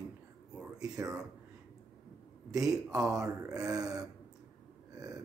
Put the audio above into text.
Or Ethereum, they are.